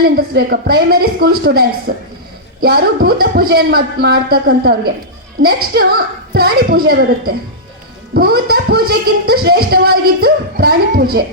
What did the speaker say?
ನಿಂದಿರ್ಸ್ಬೇಕು. Primary school students ಯಾರು ಭೂತ ಪೂಜೆಯನ್ನು ಮಾಡ್ತಕ್ಕಂಥವ್ರಿಗೆ. ನೆಕ್ಸ್ಟ್ ಪ್ರಾಣಿ ಪೂಜೆ ಬರುತ್ತೆ. ಭೂತ ಪೂಜೆಗಿಂತ ಶ್ರೇಷ್ಠವಾಗಿದ್ದು ಪ್ರಾಣಿ ಪೂಜೆ.